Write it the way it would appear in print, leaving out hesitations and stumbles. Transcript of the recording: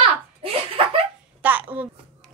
That will.